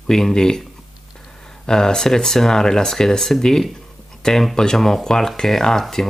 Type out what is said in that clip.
Quindi selezionare la scheda SD, tempo diciamo qualche attimo.